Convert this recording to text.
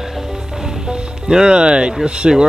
All right, let's see, where